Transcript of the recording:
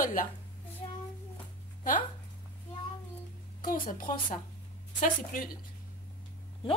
Là. J'ai envie. Hein? J'ai envie. Comment ça prend ça? Ça, c'est plus. Non.